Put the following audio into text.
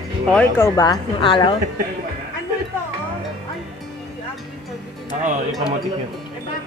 Oh, ikaw ba? Yung araw? Ano ito, oh? Ay, si Abby. Oo, yung kamote cute.